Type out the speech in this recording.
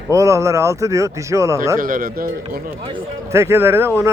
Oğlaklara 6 diyor. Dişi oğlaklar. Tekelere de ona diyor. Tekelere de 10'ar.